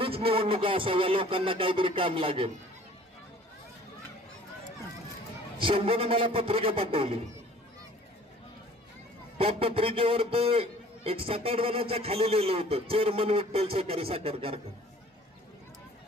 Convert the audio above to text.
निवडणुका असाव्या, लोकांना काहीतरी काम लागेल. शंभूने मला पत्रिका पाठवली. त्या पत्रिकेवरती एक 7-8 जणांच्या खाली लिहिलं होतं, चेअरमन विठ्ठल सहकारी साखर कारखाना.